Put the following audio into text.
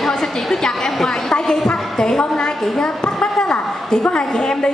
Thôi sao chị cứ chặt em hoài? Tại chị hôm nay chị thắc mắc đó là chỉ có hai chị em đi.